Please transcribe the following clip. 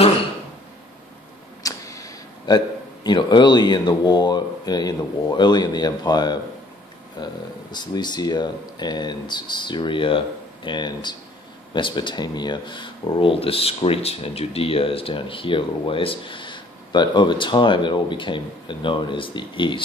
Early in the war, early in the empire, Cilicia and Syria and Mesopotamia were all discrete, and Judea is down here a little ways. But over time, it all became known as the East.